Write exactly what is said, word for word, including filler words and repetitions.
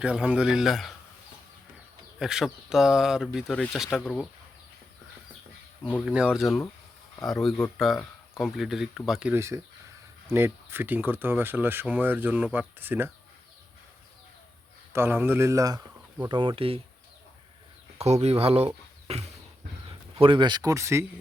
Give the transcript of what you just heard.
আলহামদুলিল্লাহ এক সপ্তাহের ভিতরে চেষ্টা করব মুরগি নেওয়ার জন্য। আর ওই ঘরটা কমপ্লিটের একটু বাকি রয়েছে, নেট ফিটিং করতে হবে, আসলে সময়ের জন্য পারতেছি না। তো আলহামদুলিল্লাহ মোটামুটি খুবই ভালো পরিবেশ করছি।